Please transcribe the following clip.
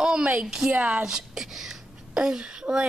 Oh my gosh.